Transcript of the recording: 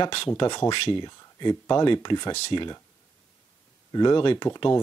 Caps sont à franchir, et pas les plus faciles. L'heure est pourtant